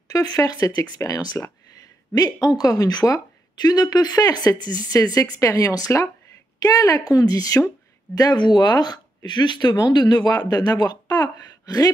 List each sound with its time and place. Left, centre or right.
0.1 s a woman's voice: left
4.9 s a woman's voice: left